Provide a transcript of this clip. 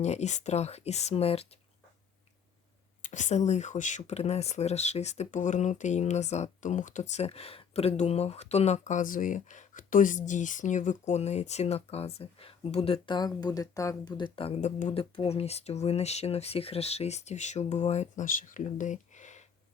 І страх, і смерть. Все лихо, що принесли рашисти, повернути їм назад, тому хто це придумав, хто наказує, хто здійснює, виконує ці накази. Буде так, буде так, буде так, да буде повністю винищено всіх рашистів, що вбивають наших людей.